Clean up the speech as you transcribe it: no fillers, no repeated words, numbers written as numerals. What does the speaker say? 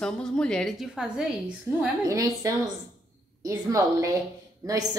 Somos mulheres de fazer isso, não é, mãe? E nem somos esmolé. Nós